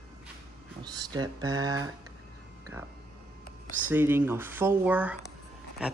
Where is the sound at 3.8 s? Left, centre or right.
Centre.